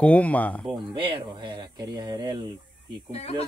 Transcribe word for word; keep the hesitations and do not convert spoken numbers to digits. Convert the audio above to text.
Kuma. Bombero era, quería ser él y cumplió.